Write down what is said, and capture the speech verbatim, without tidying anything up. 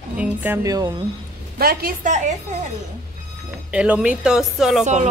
En cambio, ve, aquí está, ese es el, el lomito solo, solo.